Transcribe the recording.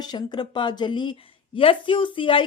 ಶಂಕರಪ್ಪ ಜಲ್ಲಿ, ಎಸ್ಯುಸಿಐ.